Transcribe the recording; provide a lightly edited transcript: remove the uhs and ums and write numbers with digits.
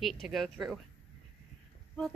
Gate to go through. Well,